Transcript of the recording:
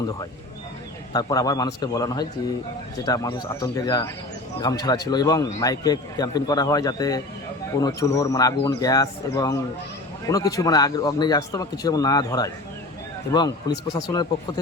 হয়। তারপর আবার মানুষকে বলানো হয় যে যেটা মানুষ আতঙ্কে যা ঘাম ছাড়া ছিল, এবং মাইকে ক্যাম্পেইন করা হয় যাতে কোনো চুলোর মানে আগুন, গ্যাস এবং কোনো কিছু মানে আগ্নেয়াস্ত্র বা কিছু যেমন না ধরায়। এবং পুলিশ প্রশাসনের পক্ষ থেকে।